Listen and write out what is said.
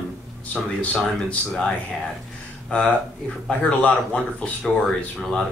Some of the assignments that I had. I heard a lot of wonderful stories from a lot of